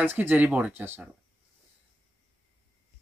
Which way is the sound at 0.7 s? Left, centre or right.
Right.